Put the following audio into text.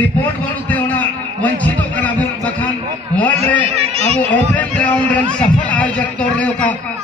Report बनुते ओना वंचित कना बुन बखान वर्ल्ड रे अब ओपन ग्राउंड रे सफल आयोजक तौर रे ओका।